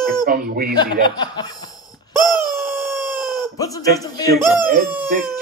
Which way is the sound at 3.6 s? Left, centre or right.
Centre.